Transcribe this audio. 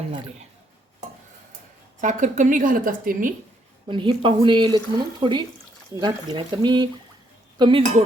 घालणार आहे. साखर कमी घालत असते मी, पण ही पाहुणे येलेत म्हणून थोडी घातली, नाही तर मी कमीच गोड.